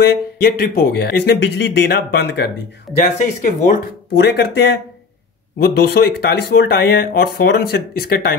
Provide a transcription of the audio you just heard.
ये ट्रिप हो गया, इसने बिजली देना बंद कर दी। जैसे इसके वोल्ट पूरे करते हैं वो 241 वोल्ट आए हैं और फौरन से इसके टाइम।